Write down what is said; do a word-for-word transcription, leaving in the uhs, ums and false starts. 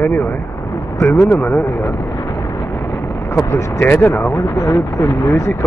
Anyway, it was booming a minute ago. Cobbler's dead now. What about the music?